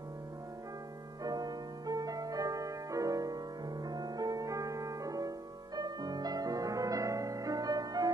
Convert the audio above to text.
(no speech)